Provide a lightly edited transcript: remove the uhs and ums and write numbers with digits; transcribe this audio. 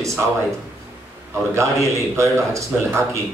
ಸಾವಾಯಿತು. ಅವ್ರ ಗಾಡಿಯಲ್ಲಿ ಟೊಯೋಟಾ ಹಚ್ನಲ್ಲಿ ಹಾಕಿ.